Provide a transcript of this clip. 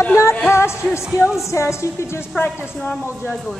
Have not passed your skills test, you could just practice normal juggling.